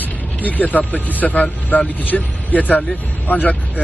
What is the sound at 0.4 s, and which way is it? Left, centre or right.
Speech, left.